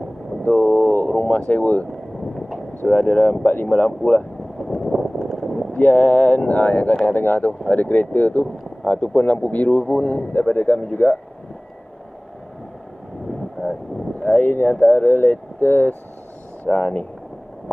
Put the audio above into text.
Untuk rumah sewa. So ada dalam 4-5 lampu lah. Kemudian yang kat tengah-tengah tu ada kereta tu. Tu pun lampu biru pun daripada kami juga. Lain antara latest ni.